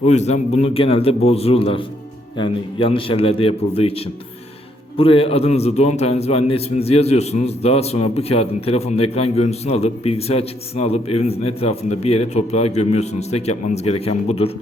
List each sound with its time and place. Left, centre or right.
0.0 s a man's voice: left